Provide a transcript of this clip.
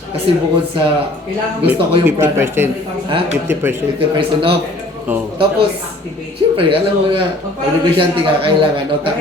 Kasi bukod sa gusto ko yung product. 50%. Ha? 50%. 50% off. Oo. Tapos, syempre, alam mo na, pag negosyante ka, kailangan utak.